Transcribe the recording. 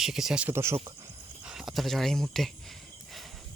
শিখেছি আজকে দর্শক, আপনারা যারা এই মুহূর্তে।